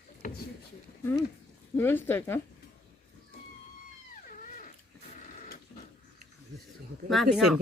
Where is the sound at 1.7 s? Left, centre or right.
Centre.